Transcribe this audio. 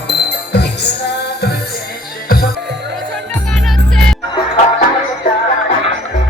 প্রচন্ড গান হচ্ছে।